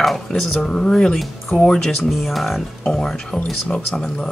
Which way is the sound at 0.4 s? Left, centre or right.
Centre.